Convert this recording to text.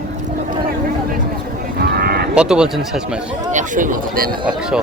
কত বলছেন শেষ মাস? 100ই বলতে দেন। 100।